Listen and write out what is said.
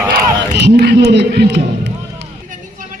সুন্দর একটি চার।